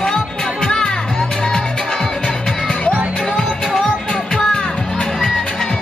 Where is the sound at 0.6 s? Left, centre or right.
Centre.